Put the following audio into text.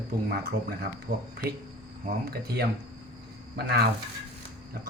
ปรุงมาครบนะครับ พวกพริกหอมกระเทียม มะนาว แล้ว